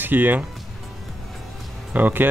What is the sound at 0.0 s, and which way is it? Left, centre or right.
Speech, right.